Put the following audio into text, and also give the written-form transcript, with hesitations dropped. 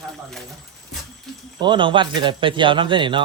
โอ้น้องวัดสิได้ไปเที่ยวน้ำเส้นนี่เนาะ